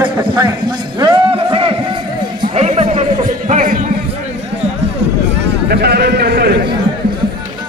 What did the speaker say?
7 58.